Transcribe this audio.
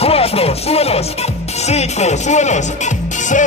4, súbelos. 5, súbelos. 6.